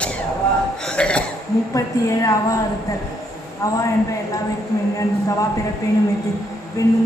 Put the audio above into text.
37. அவா அறுத்தல். அவா என்ப எல்லா உயிர்க்கும் எஞ்ஞான்றும் தவாப் பிறப்பேனும் வைத்து.